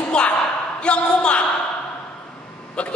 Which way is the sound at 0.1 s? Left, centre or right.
Centre.